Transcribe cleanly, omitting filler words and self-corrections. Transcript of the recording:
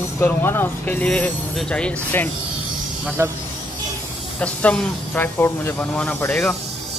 करूँगा ना उसके लिए मुझे चाहिए स्टैंड, मतलब कस्टम ट्राइपॉड मुझे बनवाना पड़ेगा।